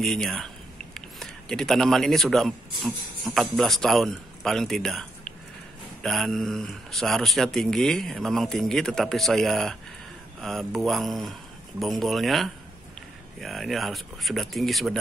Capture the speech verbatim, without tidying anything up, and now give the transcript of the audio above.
Tingginya. Jadi tanaman ini sudah empat belas tahun paling tidak. Dan seharusnya tinggi, memang tinggi, tetapi saya uh, buang bonggolnya. Ya, ini harus sudah tinggi sebenarnya.